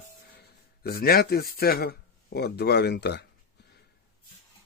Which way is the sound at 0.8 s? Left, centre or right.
Left.